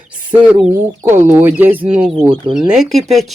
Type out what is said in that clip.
Сиру колодязну воду, не кип'ячену.